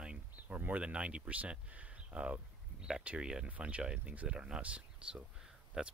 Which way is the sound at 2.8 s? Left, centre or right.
Centre.